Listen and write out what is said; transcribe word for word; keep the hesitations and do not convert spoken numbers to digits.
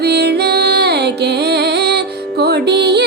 விளக்கே கொடிய.